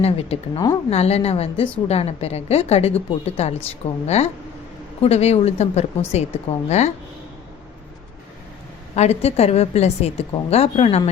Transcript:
விட்டுக்கணும். நல்லெண்ணெய் வந்து சூடான பிறகு கடுகு போட்டு தாளிச்சுக்கோங்க. கூடவே உளுத்தம் பருப்பும் சேர்த்துக்கோங்க. அடுத்து கருவேப்பிலை சேர்த்துக்கோங்க. அப்புறம் நம்ம